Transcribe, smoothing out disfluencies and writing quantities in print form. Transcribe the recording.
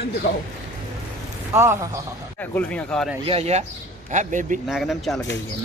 दिखाओ। कुल्फियाँ खा रहे हैं। ये है बेबी। मैग्नम चल गई है।